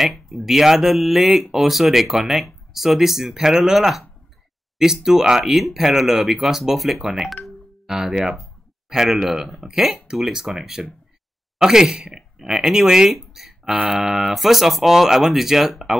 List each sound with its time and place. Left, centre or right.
0.0 s speech: centre
7.4 s music: centre
8.9 s speech: centre
13.7 s mantra: right
13.9 s speech: centre